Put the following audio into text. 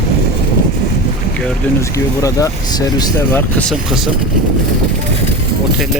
Gördüğünüz gibi burada servisler var. Kısım kısım. Oteller.